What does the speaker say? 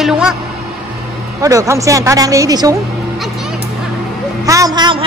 Luôn á. Có được không? Xe người ta đang đi đi xuống. Không không.